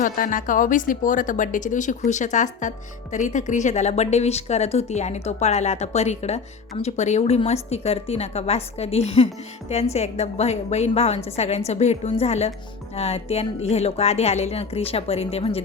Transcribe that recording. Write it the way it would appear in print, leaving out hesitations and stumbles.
होता ना का ऑब्विसली पोरं तर बड्डेच्या दिवशी खुशच असतात. तर इथं क्रिशा त्याला बड्डे विश करत होती आणि तो पळाला आता परीकडं. आमची परी एवढी मस्ती करती ना का बास कधी. त्यांचं एकदा बहीण भावांचं सगळ्यांचं भेटून झालं. हे लोक आधी आलेले ना क्रिशापर्यंत म्हणजे.